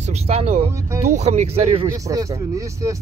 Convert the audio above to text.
Встану, Ну, это духом их заряжусь просто. Естественно.